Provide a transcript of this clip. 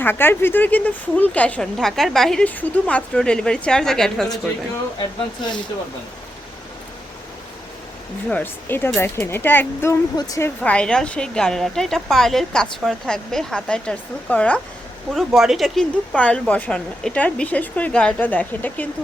ঢাকার ভিতরে কিন্তু full cash on, ঢাকার বাইরে শুধুমাত্র ডেলিভারি চার্জ আগে অ্যাডভান্স করবেন। অ্যাডভান্স হয়ে নিতে পারবেন। ভিউয়ার্স, এটা দেখেন, এটা একদম হচ্ছে ভাইরাল সেই গারারাটা। এটা পার্লের কাজ করা থাকবে, হাতায় টার্সেল করা, পুরো বডিটা কিন্তু পার্ল বসানো। এটার বিশেষ করে গাড়াটা দেখেন, এটা কিন্তু।